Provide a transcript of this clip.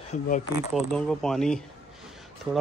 बाकी पौधों को पानी थोड़ा।